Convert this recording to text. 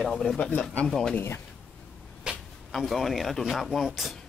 Over there, but look, I'm going in. I'm going in. I do not want.